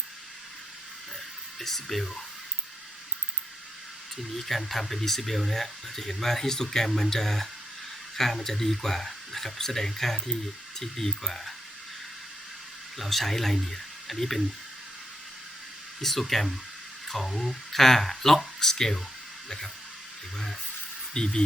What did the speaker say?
Decibel ทีนี้การทำเป็น decibel นะฮะเราจะเห็นว่า histogram มันจะ ค่ามันจะดีกว่านะครับ แสดงค่าที่ดีกว่า เราใช้ linear อันนี้เป็น histogram ของค่า log scale นะครับ หรือว่า dB.